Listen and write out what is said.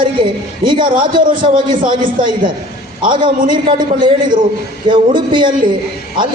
ಈಗ ರಾಜಾರೋಷವಾಗಿ ಸಾಗಿಸ್ತಾ ಇದ್ದಾರೆ. ಆಗ ಮುನೀರ್ ಕಾಟಿಪಳ್ಳ ಹೇಳಿದರು, ಉಡುಪಿಯಲ್ಲಿ ಅಲ್ಲಿ.